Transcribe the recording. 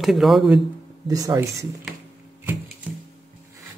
Something wrong with this IC.